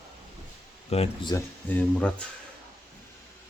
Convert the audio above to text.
Gayet güzel. Murat.